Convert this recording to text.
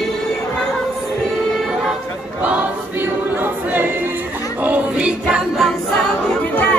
Spela bas, fiol och flöjt. Och vi kan dansa.